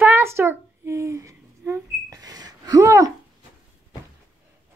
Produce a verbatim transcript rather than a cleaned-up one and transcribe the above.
Faster! Huh.